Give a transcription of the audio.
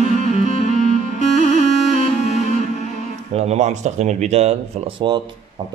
لأنه ما عم استخدم ال pedal فالأصوات عم.